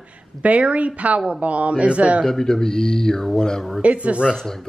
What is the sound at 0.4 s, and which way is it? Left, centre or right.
A woman's voice, right.